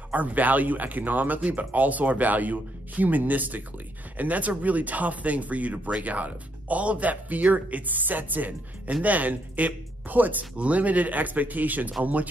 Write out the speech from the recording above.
Our value economically, but also our value humanistically. And that's a really tough thing for you to break out of. All of that fear, it sets in, and then it puts limited expectations on what